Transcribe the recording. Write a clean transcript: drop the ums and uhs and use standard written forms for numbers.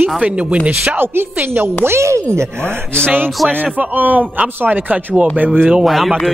He finna win the show. He finna win. What? You know Same question for, I'm sorry to cut you off, baby. Don't worry, I'm about to.